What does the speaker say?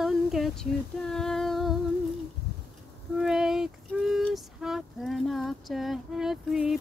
Get you down. Breakthroughs happen after every